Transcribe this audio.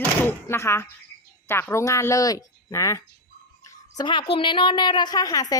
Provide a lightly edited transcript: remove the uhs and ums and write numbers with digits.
ซูนะคะ จากโรงงานเลยนะ สภาพคุ้มแน่นอนในราคา